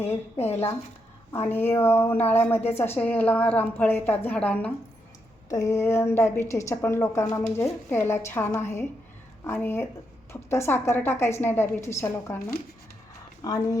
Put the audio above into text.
हे प्यायला. आणि उन्हाळ्यामध्येच असे याला रामफळ येतात झाडांना, तर हे डायबिटीसच्या पण लोकांना म्हणजे प्यायला छान आहे. आणि फक्त साखर टाकायची नाही डायबिटीसच्या लोकांना. आणि.